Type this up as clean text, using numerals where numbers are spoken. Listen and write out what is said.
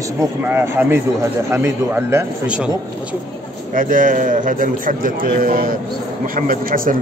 فيسبوك مع حميدو، هذا حميدو علان فيسبوك. هذا المتحدث محمد الحسن.